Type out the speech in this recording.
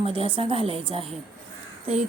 असा घालायचा आहे. तर.